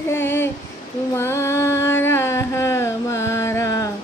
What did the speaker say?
है तुम्हारा हमारा।